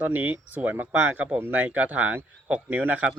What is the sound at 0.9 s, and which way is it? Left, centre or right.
Speech, right.